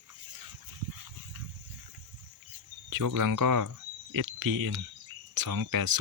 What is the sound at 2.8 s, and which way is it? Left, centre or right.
Speech, right.